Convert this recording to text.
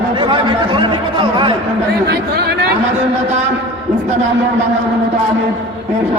আমাদের নেতা ইসলামী আন্দোলন বাংলাদেশের নেতা আমির পীর।